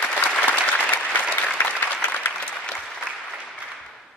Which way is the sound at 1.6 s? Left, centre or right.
Left.